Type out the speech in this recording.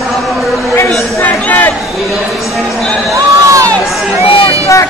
8 seconds! We don't expect to have that problem this season.